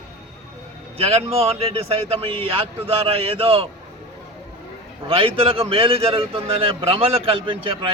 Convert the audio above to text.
జగన్మోహన్ రెడ్డి సైతం ఈ యాక్ట్ ద్వారా ఏదో రైతులకు మేలు జరుగుతుందనే భ్రమలు కల్పించే.